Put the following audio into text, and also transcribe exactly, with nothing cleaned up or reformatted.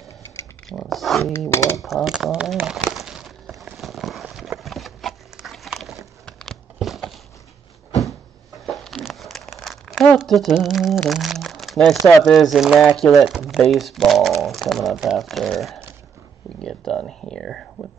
Let's see what pops on out. Oh, da, da, da. Next up is Immaculate Baseball coming up after we get done here with